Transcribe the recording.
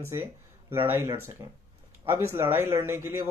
से लड़ाई लड़ सकें। अब इस लड़ाई लड़ने के लिए वो